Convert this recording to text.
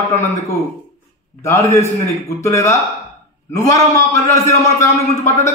మాట్లాడినందుకు దాడి చేసింది నీకు గుర్తులేదా? నువ్వారా మా పరిటాల శ్రీరామ ఫ్యామిలీ గురించి మాట్లాడేది?